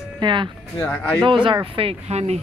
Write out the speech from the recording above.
Yeah. Yeah, Those are fake, honey.